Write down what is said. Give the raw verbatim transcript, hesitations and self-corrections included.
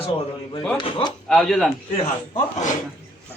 કશો વાંધો નહીં, બરાબર. હો. આવજો તાન. એ હા હો, આવજો.